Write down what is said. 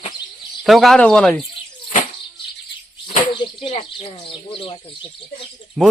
तर का बोलावी? बोलू वाटत तसं.